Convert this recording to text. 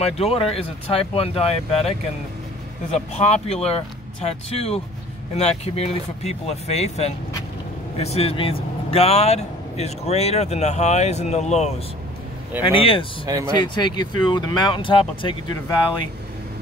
My daughter is a type 1 diabetic, and there's a popular tattoo in that community for people of faith, and this means God is greater than the highs and the lows. Amen. And he is. Amen. He'll take you through the mountaintop, he'll take you through the valley.